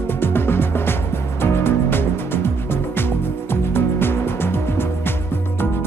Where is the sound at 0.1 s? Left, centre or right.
Left.